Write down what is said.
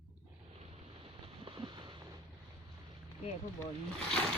แก่ผู้บน